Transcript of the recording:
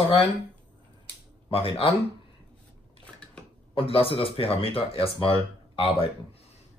Rein, mache ihn an und lasse das pH-Meter erstmal arbeiten.